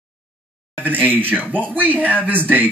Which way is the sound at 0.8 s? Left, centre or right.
Right.